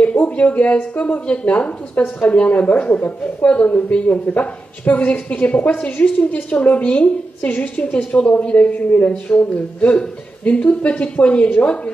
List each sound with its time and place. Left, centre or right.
0.0 s a man's voice: left